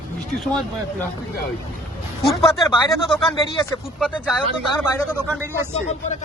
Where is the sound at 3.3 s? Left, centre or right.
Centre.